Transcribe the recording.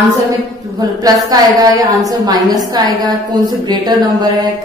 Answer में plus का आएगा या आंसर माइनस का आएगा, कौन से ग्रेटर नंबर है।